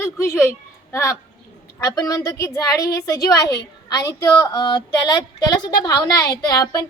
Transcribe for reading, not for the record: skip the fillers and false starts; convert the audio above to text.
खुश होईल. आपण म्हणतो की झाड हे सजीव आहे आणि तो त्यालासुद्धा भावना आहे, तर आपण.